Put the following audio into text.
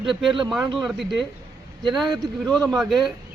பேரில் மாநாடு நடத்திட்டு ஜனநாயகத்துக்கு விரோதமாக.